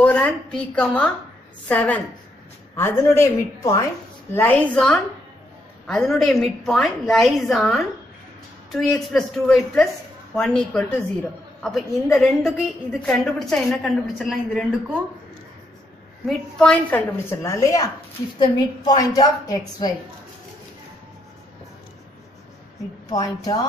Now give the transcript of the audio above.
4 and p comma 7 அதனுடைய mid point lies on 2x plus 2y plus 1 equal to 0. அப்போ இந்த ரெண்டுக்கு இது கண்டுபிடிச்சா என்ன கண்டுபிடிச்சிடலாம்? இது ரெண்டுக்கும் மிட் பாயிண்ட் கண்டுபிடிச்சிடலாம் இல்லையா? If the mid point of xy, mid point.